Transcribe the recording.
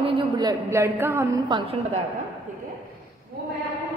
जो ब्लड का हमने फंक्शन बताया था, ठीक है, वो मैं आपको।